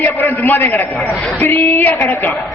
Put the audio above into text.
அப்புறம் சும்மாதான் கிடக்கும், பிரியா கிடக்கும்.